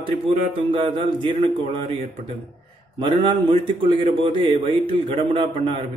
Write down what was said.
ராத்திரி பூரா தூங்காததால் ஜீரணக் கோளாறு ஏற்பட்டது. மறுநாள் முழித்துக் கொள்கிற போதே வயிற்றில் கடமுடா பண்ண ஆரம்பித்தது.